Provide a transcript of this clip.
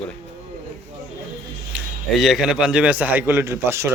করে। এই যে এখানে পাঞ্জাবি আছে হাই কোয়ালিটির 500।